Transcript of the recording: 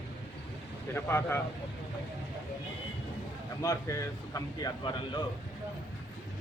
Pinapaka MRPS committee ఆధ్వర్యంలో.